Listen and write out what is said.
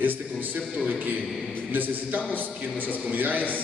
Este concepto de que necesitamos que nuestras comunidades